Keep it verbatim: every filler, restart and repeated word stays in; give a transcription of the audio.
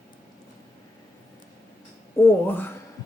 Or.